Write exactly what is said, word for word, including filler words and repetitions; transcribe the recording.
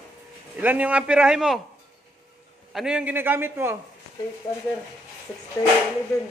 Ilan yung amperahe mo? Ano yung ginagamit mo? sixty eleven.